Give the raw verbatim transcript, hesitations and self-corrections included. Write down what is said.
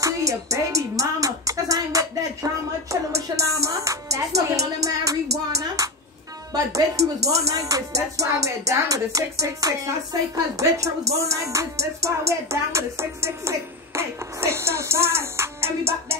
To your baby mama, cause I ain't with that drama, chillin' with Shalama, smoking That's me. On the marijuana. But bitch, we was born like this, that's why we're down with a six six six. I say cause bitch, I was born like this, that's why we're down with a six six six. Hey, six outside, and we bout that.